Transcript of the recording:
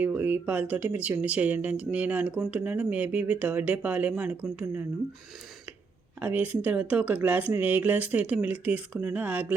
ఈ పాలతోటి మీరు జున్ను చేయండి అని నేను అనుకుంటున్నాను. మేబీ ఇవి థర్డ్ డే పాలేమో అనుకుంటున్నాను. అవి వేసిన తర్వాత ఒక గ్లాస్, నేను ఏ గ్లాస్తో అయితే మిల్క్ తీసుకున్నానో ఆ గ్లాస్.